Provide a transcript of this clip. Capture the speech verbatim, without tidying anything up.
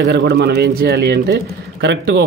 దగ్గర కూడా మనం ఏం చేయాలి అంటే కరెక్ట్గా.